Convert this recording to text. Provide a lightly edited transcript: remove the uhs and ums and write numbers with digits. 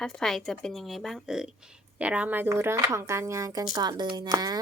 ธาตุไฟจะเป็นยังไงบ้างเอ่ย เดี๋ยวเรามาดูเรื่องของการงานกันก่อนเลยนะ